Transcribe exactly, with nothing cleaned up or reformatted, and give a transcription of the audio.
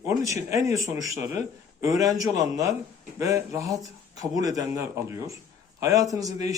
Onun için en iyi sonuçları öğrenci olanlar ve rahat kabul edenler alıyor. Hayatınızı değiştirmek.